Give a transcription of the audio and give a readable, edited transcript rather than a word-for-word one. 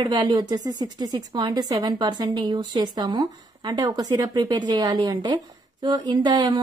Value వచ్చేసి 66.7% use చేస్తాము. అంటే ఒక సిరప్ ప్రిపేర్ చేయాలి అంటే. సో ఇంత.